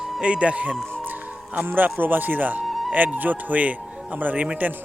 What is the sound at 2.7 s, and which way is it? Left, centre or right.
Music, centre.